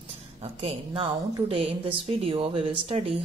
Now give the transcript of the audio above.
Okay, now today in this video we will study